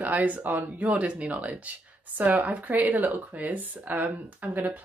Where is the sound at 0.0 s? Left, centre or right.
Right.